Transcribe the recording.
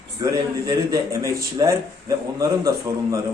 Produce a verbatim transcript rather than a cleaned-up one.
Görevlileri de emekçiler ve onların da sorunları.